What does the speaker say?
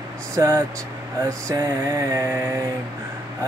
Such a shame.